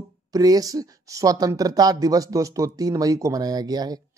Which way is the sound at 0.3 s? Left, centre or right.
Right.